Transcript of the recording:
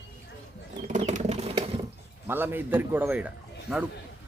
మళ్ళీ మీ ఇద్దరికి గొడవ ఈడ. నడు.